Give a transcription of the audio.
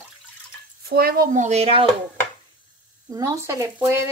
Fuego moderado. No se le puede.